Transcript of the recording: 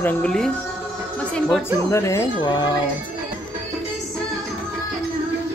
रंगोली बहुत सुंदर है, वाह।